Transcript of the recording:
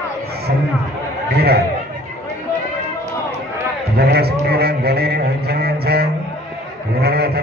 9. 13-9 kali ini ancang-ancang. Kita lihat.